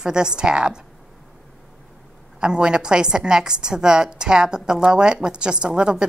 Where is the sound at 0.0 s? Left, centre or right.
Centre.